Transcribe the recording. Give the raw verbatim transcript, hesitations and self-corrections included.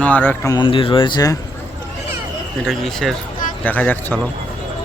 আরও একটা মন্দির রয়েছে, এটা কিসের দেখা যাক, চলো।